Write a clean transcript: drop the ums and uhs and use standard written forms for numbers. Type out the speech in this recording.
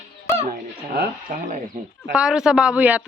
नाही नाही, चांगला आहे. पारूचा बाबू यात.